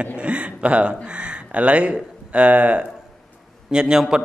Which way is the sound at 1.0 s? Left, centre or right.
Right.